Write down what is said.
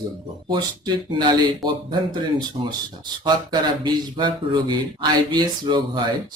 পৌষ্টিক নালীর অভ্যন্তরীণ সমস্যা। শতকরা 20% রোগীর আইবিএস রোগ হয়।